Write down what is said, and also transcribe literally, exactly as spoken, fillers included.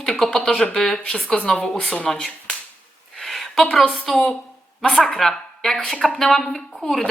Tylko po to, żeby wszystko znowu usunąć. Po prostu masakra. Jak się kapnęłam, mówię, kurde.